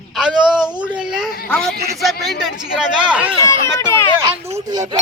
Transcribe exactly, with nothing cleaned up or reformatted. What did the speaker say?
அதோ வீடு இல்ல. அவன் புதுசா பெயிண்ட் அடிச்சுக்கிறாங்க. மெத்த வீடு. அந்த வீட்டுல.